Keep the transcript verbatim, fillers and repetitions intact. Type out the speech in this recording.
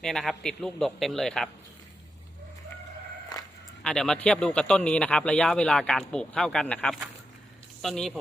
เนี่ยนะครับ ติดลูกดกเต็มเลยครับ อ่ะเดี๋ยวมาเทียบดูกับต้นนี้นะครับ ระยะเวลาการปลูกเท่ากันนะครับ ต้นนี้ผม